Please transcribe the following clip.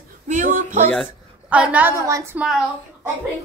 We will post another one tomorrow. Opening.